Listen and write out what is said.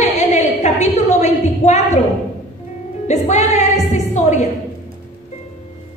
En el capítulo 24, les voy a leer esta historia.